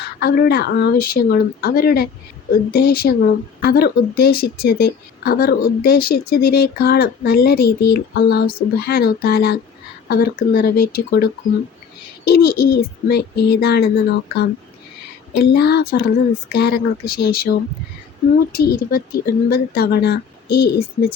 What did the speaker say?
അവരുടെ ആവശ്യങ്ങളും അവരുടെ ഉദ്ദേശങ്ങളും അവർ ഉദ്ദേശിച്ചതിനേക്കാളും നല്ല രീതിയിൽ അള്ളാഹു സുബ്ഹാനഹു തആല അവർക്ക് നിറവേറ്റി കൊടുക്കും. ഇനി ഈ ഇസ്മ ഏതാണെന്ന് നോക്കാം. എല്ലാ ഫർള് നിസ്കാരങ്ങൾക്ക് ശേഷവും 129 തവണ ഈ ഇസ്മ.